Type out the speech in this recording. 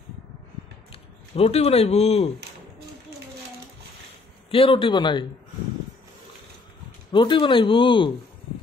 रोटी बनाईबू? के रोटी बनाई? रोटी बनाईबू?